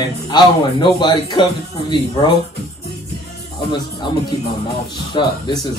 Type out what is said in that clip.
I don't want nobody coming for me, bro. I'm gonna keep my mouth shut. This is